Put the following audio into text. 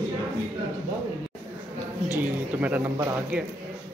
जी तो मेरा नंबर आ गया।